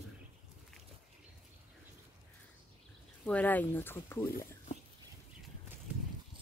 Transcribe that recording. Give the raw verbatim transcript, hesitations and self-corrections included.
Voilà une autre poule.